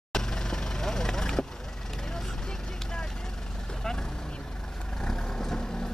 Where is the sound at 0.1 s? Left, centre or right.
Centre.